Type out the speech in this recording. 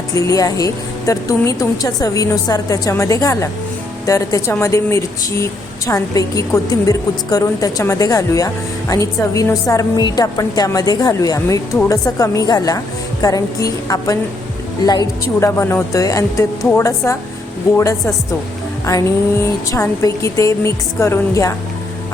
घातलेली आहे, तर तुम्ही तुमच्या चवीनुसार त्याच्यामध्ये घाला. तर त्याच्यामध्ये मिरची छानपैकी कोथिंबीर कुचकरून त्याच्यामध्ये घालूया आणि चवीनुसार मीठ आपण त्यामध्ये घालूया. मीठ थोडंसं कमी घाला, कारण की आपण लाईट चिवडा बनवतो आहे आणि ते थोडासा गोडच असतो. आणि छानपैकी ते मिक्स करून घ्या.